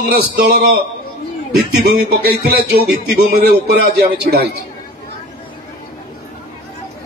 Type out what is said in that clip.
କଂଗ୍ରେସ ଦଳର ଭିତ୍ତିଭୂମି ପକେଇଥିଲେ, ଯୋଉ ଭିତ୍ତିଭୂମିରେ ଉପରେ ଆଜି ଆମେ ଛିଡା ହେଇଛୁ।